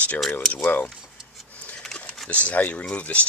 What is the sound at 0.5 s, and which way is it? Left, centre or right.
Speech, left.